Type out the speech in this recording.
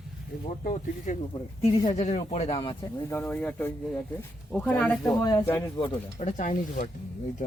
এই বোটটাও 30-এর উপরে। 30,000-এর উপরে দাম আছে। ওই ধরো ওই একটা, ওই যে আছে। ওখানে আরেকটা বয় আছে। চাইনিজ বোট ওটা। ওটা চাইনিজ বট। এইটা।